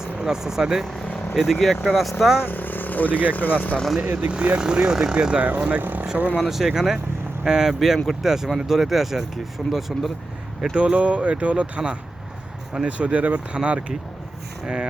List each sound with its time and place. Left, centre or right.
0.0 s speech: centre
2.4 s speech: left
4.0 s speech: right
4.3 s speech: right
5.1 s speech: right
5.4 s speech: right
6.5 s speech: centre
10.8 s speech: right
13.0 s speech: right